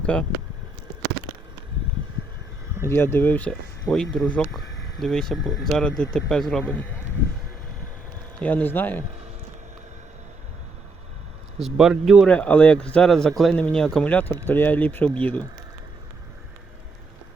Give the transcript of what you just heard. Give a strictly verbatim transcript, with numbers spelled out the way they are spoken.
Я дивився. Ой, дружок, дивися, бо зараз Д Т П зробимо. Я не знаю. З бордюри, але як зараз заклине мені акумулятор, то я ліпше об'їду.